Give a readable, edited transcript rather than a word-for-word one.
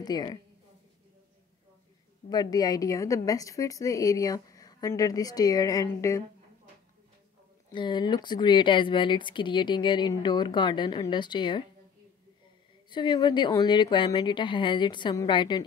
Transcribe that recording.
There. But the idea the best fits the area under the stair and looks great as well. It's creating an indoor garden under stair. So viewer, the only requirement it has, it's some bright and